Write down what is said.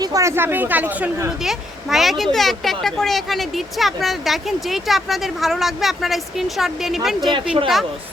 করা যাবে এই কালেকশনগুলো দিয়ে। ভাইয়া কিন্তু একটা একটা করে এখানে দিচ্ছে, আপনারা দেখেন যেইটা আপনাদের ভালো লাগবে আপনারা স্ক্রিনশট দিয়ে নেবেন। যে প্রিন্টটা।